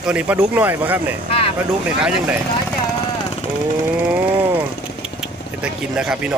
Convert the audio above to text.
ตัวนี้ปลาดุกน้อยบ่ครับเนี่ย ค่ะ ปลาดุกนี่ขายจังได๋ ร้อยจ้า โอ้ เป็นตากินนะครับพี่น้อง